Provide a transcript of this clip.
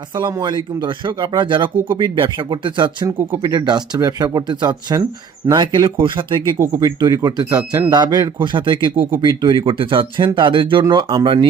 আসসালামু আলাইকুম দর্শক, আপনারা যারা কোকোপিট ব্যবসা করতে চাচ্ছেন, কোকোপিটের ডাস্ট ব্যবসা করতে চাচ্ছেন, নারকেলের খোসা থেকে কোকোপিট তৈরি করতে চাচ্ছেন, ডাবের খোসা থেকে কোকোপিট তৈরি করতে চাচ্ছেন, তাদের জন্য আমরা নিয়ে